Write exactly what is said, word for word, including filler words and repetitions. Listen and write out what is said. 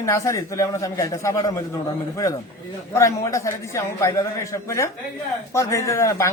না সারি তাহলে আমরা আমি গাড়িটা সাবাটার মধ্যে দৌড়ার মধ্যে পড়ে যাম। পরে আমি মোবাইলটা ছাড়ে দিছি, আমার বাইক বাজারে এসব করে পর।